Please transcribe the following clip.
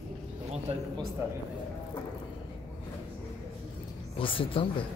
Dá vontade de postar, viu? Você também.